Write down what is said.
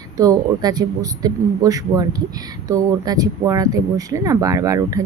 তো ওর কাছে বসবো আর কি। তো ওর কাছে পড়াতে বসলে না বারবার ওঠা।